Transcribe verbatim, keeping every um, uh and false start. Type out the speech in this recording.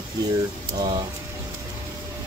Here, uh,